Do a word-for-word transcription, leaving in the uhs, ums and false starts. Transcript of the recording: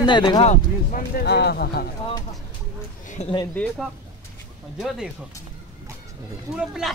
नहीं दिखाओ। हाँ हाँ ले देखो जो देखो। पूरा।